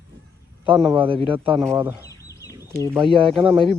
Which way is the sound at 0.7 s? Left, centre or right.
Centre.